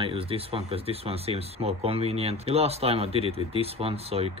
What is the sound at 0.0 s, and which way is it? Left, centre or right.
Speech, centre.